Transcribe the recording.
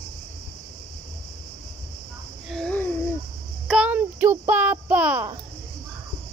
Come to Papa.